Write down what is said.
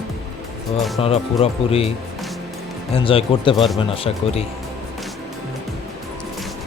তো আপনারা পুরোপুরি এনজয় করতে পারবেন আশা করি।